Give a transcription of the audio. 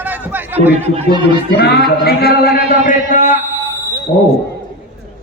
थोडी चुकून दुरुस्ती केली जात आहे. पुन्हा निकालाला लागण्याचा प्रयत्न. हो.